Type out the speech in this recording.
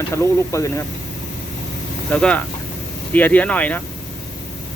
มันทะลุลูกปืนนะครับ แล้วก็ เจียทีละหน่อยนะครับ